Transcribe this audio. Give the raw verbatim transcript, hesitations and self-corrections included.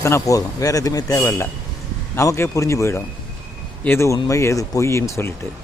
போதும், வேறு எதுவுமே தேவையில்லை. நமக்கே புரிஞ்சு போயிடும் எது உண்மை எது பொய்ன்னு சொல்லிட்டு.